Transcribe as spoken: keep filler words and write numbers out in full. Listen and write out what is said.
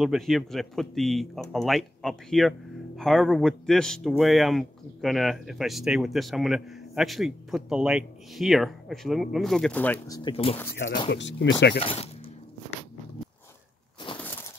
Little bit here because I put the a light up here. However, with this, the way I'm gonna, if I stay with this, I'm gonna actually put the light here. Actually, let me, let me go get the light. Let's take a look and see how that looks. Give me a second.